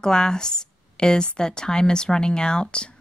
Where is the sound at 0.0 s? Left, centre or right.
Centre.